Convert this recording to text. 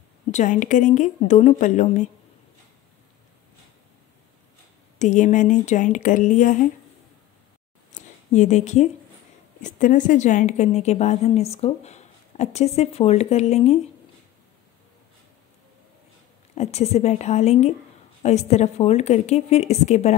Joint करेंगे दोनों पल्लों में। तो ये मैंने जॉइंट कर लिया है। ये देखिए, इस तरह से जॉइंट करने के बाद हम इसको अच्छे से फोल्ड कर लेंगे, अच्छे से बैठा लेंगे और इस तरह फोल्ड करके फिर इसके बराबर।